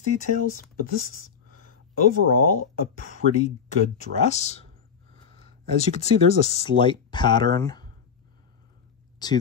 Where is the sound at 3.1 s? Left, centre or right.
Centre.